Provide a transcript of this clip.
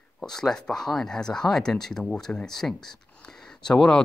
What's left behind has a higher density than water and it sinks. So what I'll